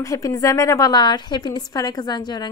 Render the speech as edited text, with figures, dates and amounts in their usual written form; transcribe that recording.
Hepinize merhabalar. Hepiniz Para Kazancı Öğren.